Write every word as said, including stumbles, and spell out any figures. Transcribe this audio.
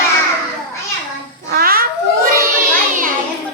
આ પૂરી.